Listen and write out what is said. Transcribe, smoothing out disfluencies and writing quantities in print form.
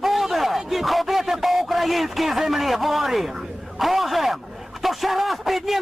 Буде ходити по українській землі воріг. Кожен, хто ще раз підніме.